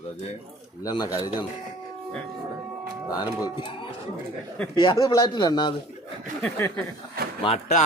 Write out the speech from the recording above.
ഇല്ലെണ്ണ കഴിഞ്ഞ സാധനം പോയി. അത് ഫ്ലാറ്റിലണ്ണ അത് മട്ട.